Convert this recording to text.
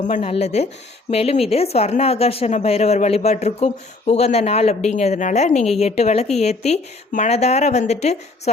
ரொம்ப நல்லது. மேலும் இது ஸ்வர்ண ஆகர்ஷண பைரவர் வழிபாட்டிற்கும் உகந்த நாள் அப்படிங்கிறதுனால நீங்கள் 8 விளக்கு ஏற்றி மனதார வந்துட்டு.